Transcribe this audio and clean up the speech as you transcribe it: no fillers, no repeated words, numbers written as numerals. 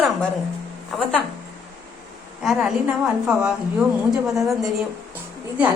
பாருங்க, அவதான். யார், அலினாவா அல்ஃபாவா? ஐயோ, மூஞ்ச பார்த்தா தான் தெரியும். இது.